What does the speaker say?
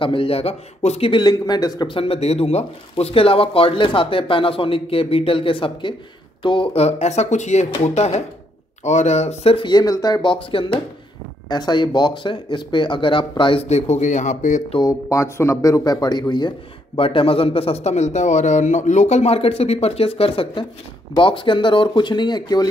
मिल जाएगा, उसकी भी लिंक मैं डिस्क्रिप्शन में दे दूंगा। उसके अलावा कॉर्डलेस आते हैं पैनासोनिक के, बीटल के, सबके। तो ऐसा कुछ ये होता है और सिर्फ ये मिलता है बॉक्स के अंदर। ऐसा ये बॉक्स है, इस पर अगर आप प्राइस देखोगे यहाँ पे तो 590 रुपये पड़ी हुई है, बट अमेज़न पे सस्ता मिलता है और लोकल मार्केट से भी परचेज़ कर सकते हैं। बॉक्स के अंदर और कुछ नहीं है, केवल।